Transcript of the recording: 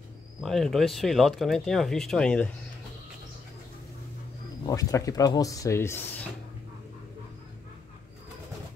Mais dois filhotes que eu nem tinha visto ainda. Vou mostrar aqui pra vocês.